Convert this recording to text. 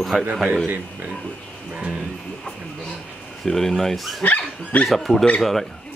Hide, hide. Very tame, very good, very good temperament. See, very nice. These are poodles, right?